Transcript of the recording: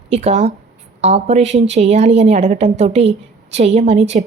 ఇక ఆపరేషన్ చేయాలి అని అడగటంతో చెయ్యమని.